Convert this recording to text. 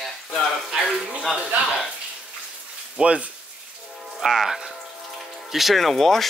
I removed the dowel. You shouldn't have washed.